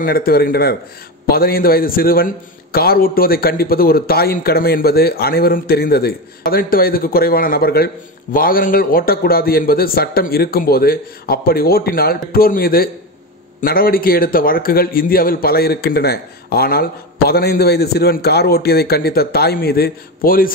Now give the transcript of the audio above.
நடத்தி வருகின்றனர். 15 வயது சிறுவன் கார் ஓட்டுவதை கண்டிப்பது ஒரு தாயின் கடமை என்பது அனைவரும் தெரிந்தது. 18 வயதுக்கு குறைவான நபர்கள் வாகனங்கள் ஓட்டக்கூடாது என்பது சட்டம் இருக்கும்போது அப்படி ஓட்டினால் பெற்றோர் மீது நடவடிக்கை எடுத்த வழக்குகள் இந்தியாவில் பல இருக்கின்றன. ஆனால் 15 வயது சிறுவன் கார் ஓட்டியதை கண்டித்த தாய் மீது போலீஸ்.